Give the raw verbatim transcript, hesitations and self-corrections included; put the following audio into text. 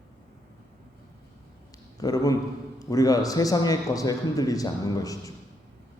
그러니까 여러분, 우리가 세상의 것에 흔들리지 않는 것이죠.